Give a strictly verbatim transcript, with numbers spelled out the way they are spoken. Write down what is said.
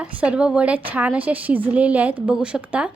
सर्व वड्या छान अशा शिजलेल्या आहेत, बघू शकता.